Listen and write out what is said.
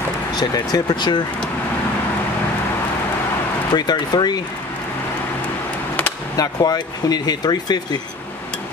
Check that temperature. 333. Not quite. We need to hit 350.